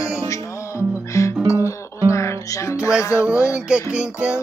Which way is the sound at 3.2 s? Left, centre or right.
Centre.